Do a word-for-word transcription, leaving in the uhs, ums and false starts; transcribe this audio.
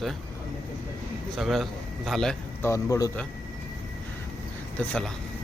सगळं झालं आहे, आता ऑनबोर्ड होतं, तर चला.